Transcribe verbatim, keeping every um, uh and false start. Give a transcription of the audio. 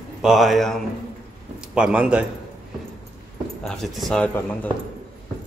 By um, by Monday. I have to decide by Monday.